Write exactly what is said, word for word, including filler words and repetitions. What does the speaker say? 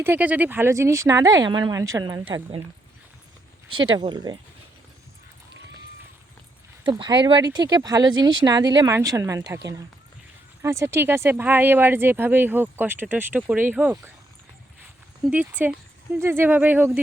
থেকে যদি ভালো জিনিস না দেয় আমার মান সম্মান থাকবে না, সেটা বলবে। তো ভাইয়ের বাড়ি থেকে ভালো জিনিস না দিলে মান সম্মান থাকে না। আচ্ছা ঠিক আছে, ভাই এবার যেভাবেই হোক কষ্ট টষ্ট করেই হোক দিচ্ছে, যে যেভাবেই হোক।